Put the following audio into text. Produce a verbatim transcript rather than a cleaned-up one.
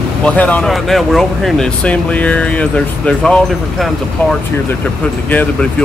We'll head on over. Right now, we're over here in the assembly area. There's, there's all different kinds of parts here that they're putting together, but if you'll